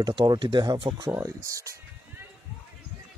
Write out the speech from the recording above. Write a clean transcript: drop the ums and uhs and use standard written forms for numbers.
Authority they have for Christ.